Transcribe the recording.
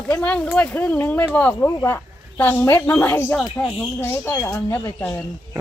ได้มั่งด้วยครึ่งนึงไม่บอกลูกอะสั่งเม็ดมาใหม่ยอดแค่ถุงนี้ก็เอาเนี้ยไปเติม